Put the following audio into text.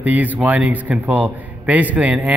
These windings can pull basically an